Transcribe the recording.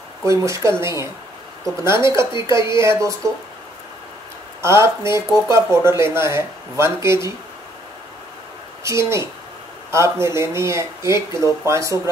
कोई मुश्किल नहीं है। तो बनाने का तरीका ये है दोस्तों, आपने कोका पाउडर लेना है 1 kg, चीनी आपने लेनी है 1 किलो 500 ग्राम।